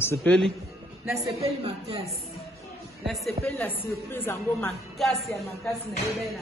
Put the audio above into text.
Sepeli? Nasepeli makasi, nasepeli na surprise yango makasi ya makasi. Nayebani.